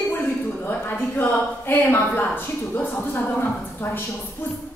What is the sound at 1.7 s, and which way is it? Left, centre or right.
A woman's voice, left.